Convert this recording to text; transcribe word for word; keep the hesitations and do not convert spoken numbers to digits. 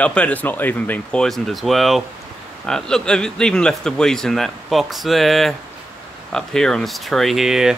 I bet it's not even been poisoned as well. Uh, look, they've even left the weeds in that box there, up here on this tree here.